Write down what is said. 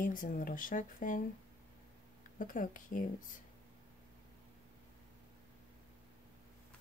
And little shark fin. Look how cute.